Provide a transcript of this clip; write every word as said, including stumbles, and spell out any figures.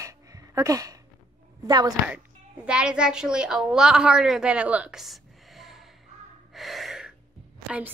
Okay, that was hard. That is actually a lot harder than it looks. I'm